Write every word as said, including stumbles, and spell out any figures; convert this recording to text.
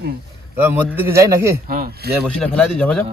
এবার মধ্যে দিকে যাই নাকি? হ্যাঁ। যে বসিটা ফেলাই দিই, যাবো।